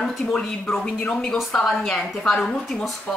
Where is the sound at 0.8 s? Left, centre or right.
Centre.